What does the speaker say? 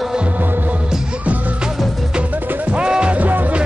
Oh, jungle.